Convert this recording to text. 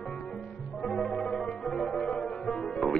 В